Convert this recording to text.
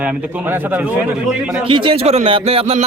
আমি তো কোনো কি চেঞ্জ করেন না আপনি? আপনার।